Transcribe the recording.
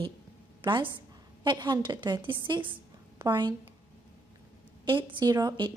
Plus 826.808.